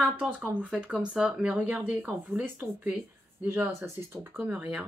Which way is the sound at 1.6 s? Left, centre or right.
Centre.